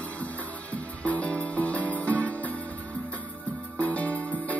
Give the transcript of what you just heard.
(no speech)